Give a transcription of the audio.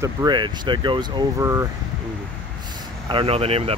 The bridge that goes over, I don't know the name of that